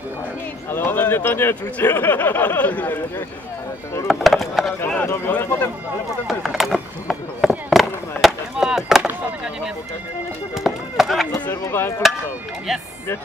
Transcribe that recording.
Ale ode mnie to nie czuć. Ale potem też. Zaserwowałem puszczał. Yes!